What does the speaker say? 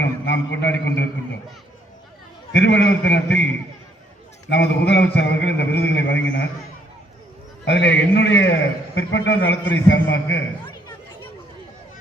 நாம் கொண்டாடி கொண்டிருக்கின்றோம். திருவள்ளுவர் தினத்தில் நமது முதலமைச்சர் அவர்கள் இந்த விருதுகளை வழங்கினார். அதில் என்னுடைய பிற்பட்டோர் நலத்துறை சார்பாக.